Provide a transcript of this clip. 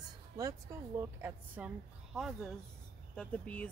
Let's go look at some causes that the bees